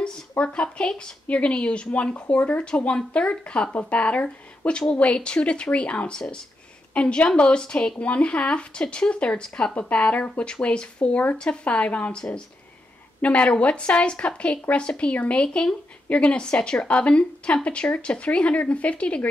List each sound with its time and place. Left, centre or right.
0.4 s speech: left